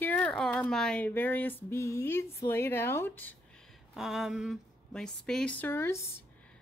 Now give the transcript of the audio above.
Here are my various beads laid out, my spacers.